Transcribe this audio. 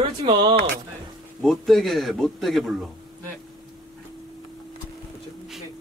그러지 마. 못되게 못되게 불러. 네. 그치? 네.